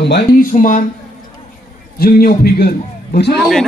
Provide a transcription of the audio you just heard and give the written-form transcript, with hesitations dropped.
समान जोंनियाव फैगोन बोथोर।